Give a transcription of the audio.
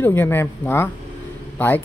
Luôn nha anh em. Đó. Tại.